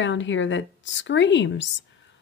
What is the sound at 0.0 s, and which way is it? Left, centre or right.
Speech, left.